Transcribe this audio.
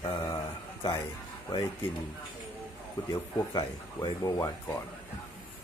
ไก่ไว้กิน ก๋วยเตี๋ยวคั่วไก่ไว้เมื่อวานก่อน